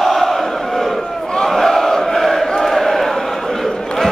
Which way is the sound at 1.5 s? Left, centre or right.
Centre.